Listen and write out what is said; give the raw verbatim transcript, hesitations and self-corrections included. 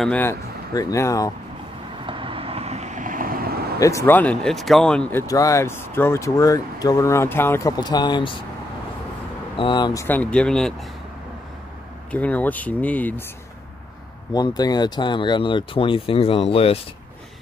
I'm at right now. It's running, it's going, it drives. Drove it to work, drove it around town a couple times. Um, just kind of giving it, giving her what she needs. One thing at a time. I got another twenty things on the list.